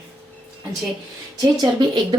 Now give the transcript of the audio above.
છે. જે ચરબી એકદમ